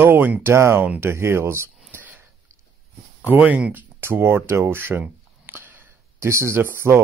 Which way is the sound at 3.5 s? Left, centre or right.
Right.